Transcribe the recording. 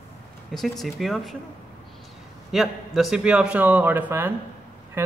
Is it CPU optional? Yeah, the CPU optional are the fan.